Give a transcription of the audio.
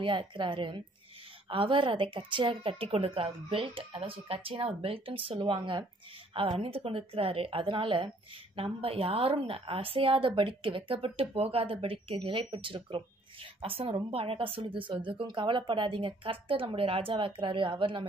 இருக்கிறாரு. அவர் அதை கச்சையாக கட்டி கொண்டிருக்கிறார். பெல்ட், அதாவது கச்சைனா ஒரு பெல்ட்டுன்னு சொல்லுவாங்க. அவர் அணிந்து கொண்டிருக்கிறாரு. அதனால நம்ம யாரும் அசையாதபடிக்கு, வெக்கப்பட்டு போகாதபடிக்கு நிலை பெற்றிருக்கிறோம். வசனம் ரொம்ப அழகா சொல்லுது. ஸோ எதுக்கும் கவலைப்படாதீங்க, கர்த்தர் நம்முடைய ராஜாவா இருக்கிறாரு. அவர் நம்ம